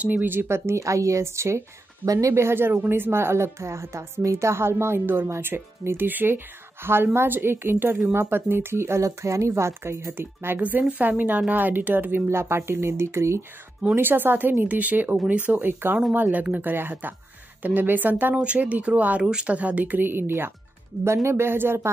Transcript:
બીજી પત્ની આઈએએસ છે. બંને 2019માં અલગ થયા હતા. સ્મિતા હાલમાં ઇન્દોરમાં છે. નીતિશે હાલમાં જ એક ઇન્ટરવ્યૂમાં પત્નીથી અલગ થયાની વાત કહી હતી. મેગેઝિન ફેમિનાના એડિટર વિમલા પાટીલની દીકરી મોનિષા સાથે નીતિશે 1991માં લગ્ન કર્યા હતા. તેમને બે સંતાનો છે, દીકરો આરુષ તથા દીકરી ઇન્ડિયા. બંને 2005.